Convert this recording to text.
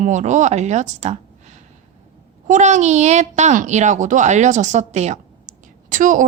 뭐로 알려지다. 호랑이의 땅이라고도 알려졌었대요. Two.